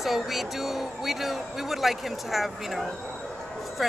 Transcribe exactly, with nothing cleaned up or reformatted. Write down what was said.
So we do, we do, we would like him to have, you know, friends.